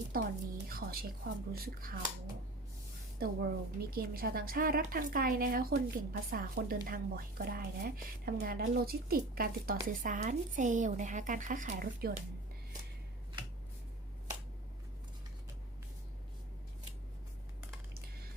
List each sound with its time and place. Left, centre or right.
0.1 s a sound: right
1.2 s speech: right
3.2 s speech: right